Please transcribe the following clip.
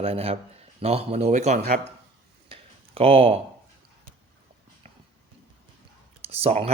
อะไรนะครับเนาะมโนไว้ก่อนครับ ก็2ครับ